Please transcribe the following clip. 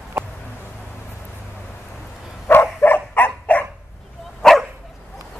(no speech)